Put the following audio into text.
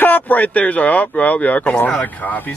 Cop right there. He's like, oh, well, yeah, come on. He's not a cop. He's